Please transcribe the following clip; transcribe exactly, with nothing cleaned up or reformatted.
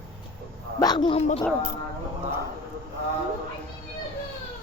বাঘ মাম্বা ধরো।